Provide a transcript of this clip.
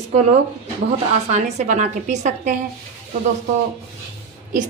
इसको लोग बहुत आसानी से बना के पी सकते हैं। तो दोस्तों इस।